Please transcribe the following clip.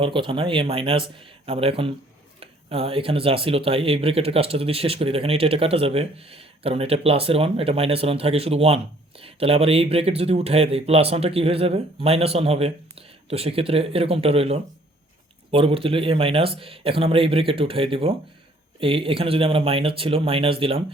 হওয়ার কথা না। এ মাইনাস, আমরা এখন এখানে যা ছিল তাই। এই ব্রেকেটের কাজটা যদি শেষ করি, দেখেন এটা এটা কাটা যাবে, কারণ এটা প্লাসের ওয়ান, এটা মাইনাসের ওয়ান, থাকে শুধু ওয়ান। তাহলে আবার এই ব্রেকেট যদি উঠাই দেই, প্লাস ওয়ানটা কী হয়ে যাবে? মাইনাস ওয়ান হবে। তো সেক্ষেত্রে এরকমটা রইল। পরবর্তী হলো এ মাইনাস, এখন আমরা এই ব্রেকেট উঠাই দিব। এই এখানে যদি আমরা মাইনাস ছিল, মাইনাস দিলাম।